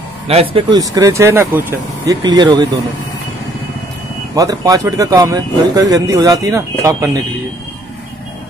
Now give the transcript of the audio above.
ना इस पर कोई स्क्रैच है ना कुछ है, ये क्लियर हो गई दोनों। मात्र 5 मिनट का काम है, कभी कभी गंदी हो जाती है ना साफ करने के लिए।